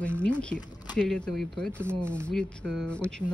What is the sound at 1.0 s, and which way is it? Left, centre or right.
Speech, centre.